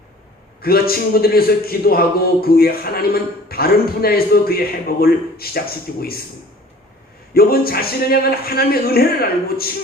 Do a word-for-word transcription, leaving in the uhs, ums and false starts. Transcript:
그가 친구들을 위해서 기도하고 그 후에 하나님은 다른 분야에서도 그의 회복을 시작시키고 있습니다. 욥은 자신을 향한 하나님의 은혜를 알고.